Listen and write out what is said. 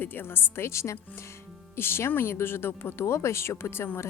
Еластичне. І ще мені дуже до вподоби, що по цьому